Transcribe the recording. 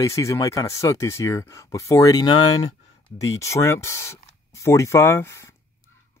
Season might kind of suck this year, but $4.89, the Tramps 45.